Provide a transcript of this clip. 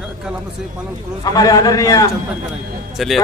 कल हम लोग सेमीफाइनल क्लोज हमारे आदरणीय चैंपियन करेंगे। चलिए।